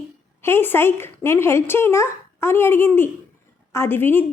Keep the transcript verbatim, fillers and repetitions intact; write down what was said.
హే psych, నేను help చేయనా అని అడిగింది. అది విని.